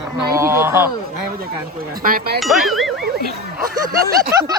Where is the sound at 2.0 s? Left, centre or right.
Right.